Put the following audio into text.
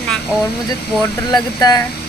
और मुझे बहुत डर लगता है।